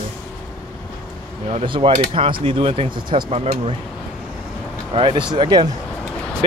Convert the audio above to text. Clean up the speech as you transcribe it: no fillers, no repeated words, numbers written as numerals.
You know, this is why they're constantly doing things to test my memory. All right, this is, again,